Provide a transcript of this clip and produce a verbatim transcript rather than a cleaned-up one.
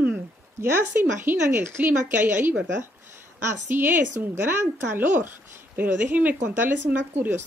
Ya se imaginan el clima que hay ahí, ¿verdad? Así es, un gran calor. Pero déjenme contarles una curiosidad.